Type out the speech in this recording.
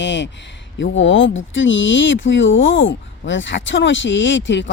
요거 묵둥이 부육 4,000원씩 드릴.